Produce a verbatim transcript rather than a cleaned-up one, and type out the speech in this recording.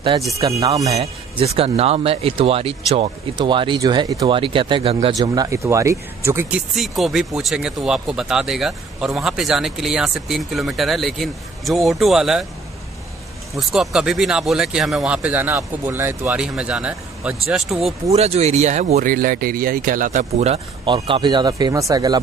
है जिसका नाम है जिसका नाम है इतवारी चौक। इतवारी जो है, इतवारी कहते हैं गंगा जमुना इतवारी, जो कि किसी को भी पूछेंगे तो वो आपको बता देगा। और वहाँ पे जाने के लिए यहाँ से तीन किलोमीटर है, लेकिन जो ऑटो वाला है उसको आप कभी भी ना बोलें कि हमें वहाँ पे जाना, आपको बोलना है इतवारी हमें जाना है। और जस्ट वो पूरा जो एरिया है वो red light area ही कहलाता है पूरा, और काफ़ी ज़्यादा फेमस है। अगर आप।